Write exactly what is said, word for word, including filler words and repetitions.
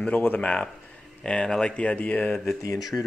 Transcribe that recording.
Middle of the map, and I like the idea that the intruder